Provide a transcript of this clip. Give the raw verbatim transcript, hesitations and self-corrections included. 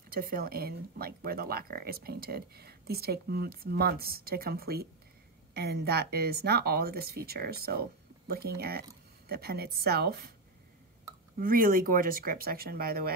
to fill in like where the lacquer is painted. These take months to complete, and that is not all that this features. So looking at the pen itself, really gorgeous grip section, by the way.